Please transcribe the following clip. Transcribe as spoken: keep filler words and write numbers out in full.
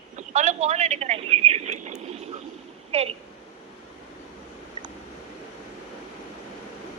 ഒന്ന് ഫോൺ എടുക്കണേ. ശരി.